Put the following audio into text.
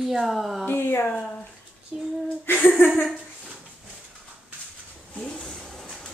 Yeah. Yeah. Cute. This.